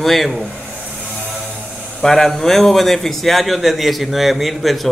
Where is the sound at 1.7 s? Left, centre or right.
Centre.